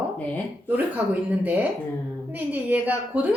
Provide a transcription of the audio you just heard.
네. 노력하고 있는데 근데 이제 얘가 고등.